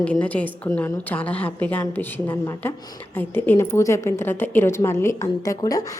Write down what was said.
కింద చేసుకున్నాను. చాలా హ్యాపీగా అనిపించింది అనమాట. అయితే నిన్న పూజ అయిపోయిన తర్వాత ఈరోజు మళ్ళీ అంతా కూడా.